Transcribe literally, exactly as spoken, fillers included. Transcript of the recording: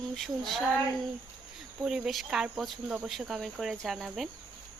শুনশান পরিবেশ কার পছন্দ অবশ্যই কমেন্ট করে জানাবেন।